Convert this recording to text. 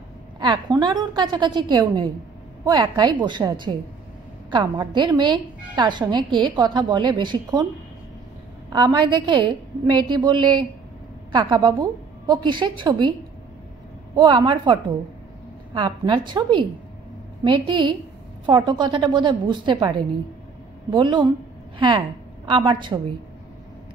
এখন আর ওর কাছাকাছি কেউ নেই, ও একাই বসে আছে। কামারদের মেয়ে, তার সঙ্গে কে কথা বলে বেশিক্ষণ? আমায় দেখে মেয়েটি বললে, কাকাবাবু, ও কিসের ছবি? ও আমার ফটো। আপনার ছবি? মেয়েটি ফটো কথাটা বোধহয় বুঝতে পারেনি। বললুম, হ্যাঁ, আমার ছবি।